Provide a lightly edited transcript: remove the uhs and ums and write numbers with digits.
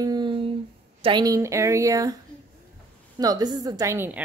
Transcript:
Dining area. No, this is the dining area.